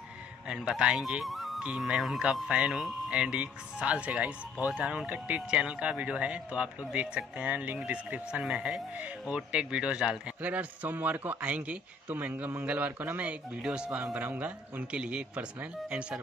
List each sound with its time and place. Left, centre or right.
0.5 s speech: centre
1.6 s a man's voice: centre